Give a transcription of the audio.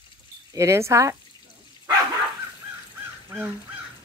It is hot? Yeah.